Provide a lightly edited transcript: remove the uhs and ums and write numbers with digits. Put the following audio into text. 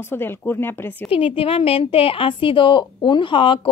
De alcurnia precioso. Definitivamente ha sido un haul.